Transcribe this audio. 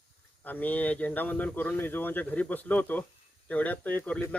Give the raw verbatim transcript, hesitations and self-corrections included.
आम्ही झेंडावंदन करून विजोबांच्या घरी बसलो होतो. तेवढ्यात एक कोरलीतला.